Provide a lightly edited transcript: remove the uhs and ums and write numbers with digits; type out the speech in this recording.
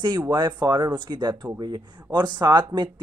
ही हुआ है फ़ौरन उसकी डेथ हो गई है। और साथ में।